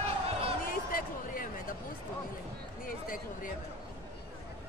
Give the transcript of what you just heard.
Ali nije isteklo vrijeme, da pustim ili? Nije isteklo vrijeme.